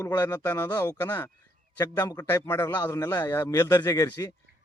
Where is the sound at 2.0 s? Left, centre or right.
Left.